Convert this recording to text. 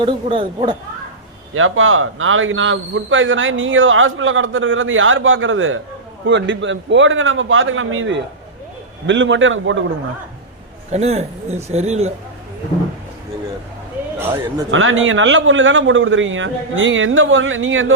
எடுக்கக்கூடாது, போட. ஏப்பா, நாளைக்கு நான் ஃபுட் பாய்சன் ஆகி நீங்க ஏதோ ஹாஸ்பிட்டலில் கடத்திட்டு இருக்கிறது யார் பாக்குறது? போடுங்க, நம்ம பாத்துக்கலாம். மீதி பில்லு மட்டும் எனக்கு போட்டு கொடுங்க. கண்ணு, இது சரியில்லை. நான் என்ன ஆனா நீங்க நல்ல பொருள் தானே போட்டு கொடுத்துருக்கீங்க. நீங்க எந்த பொருள், நீங்க எந்த